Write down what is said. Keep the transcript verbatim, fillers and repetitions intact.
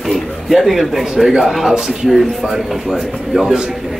Yeah, I think everything's So you got house security fighting with like y'all security.